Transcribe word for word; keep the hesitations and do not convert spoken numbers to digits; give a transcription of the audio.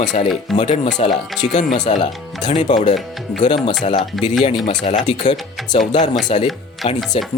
मसाले, मटन मसाला, चिकन मसाला, धणे पावडर, गरम मसाला, बिर्याणी मसाला, तिखट, चवदार मसाले आणि चटणी.